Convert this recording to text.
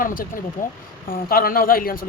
நம்ம செக் பண்ணி பார்ப்போம், கார் ரன் ஆகுதா இல்லையான்னு சொல்லி.